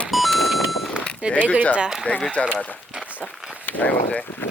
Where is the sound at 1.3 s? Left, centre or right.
Left.